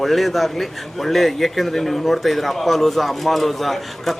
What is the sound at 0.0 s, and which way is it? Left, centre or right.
Speech, centre.